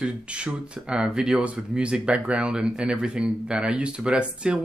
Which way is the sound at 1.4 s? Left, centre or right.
Right.